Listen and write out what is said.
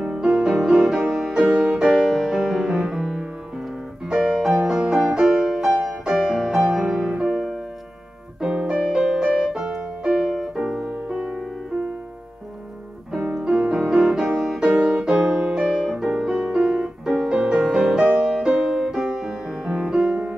(no speech)